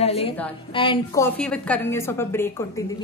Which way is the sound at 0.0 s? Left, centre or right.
Left.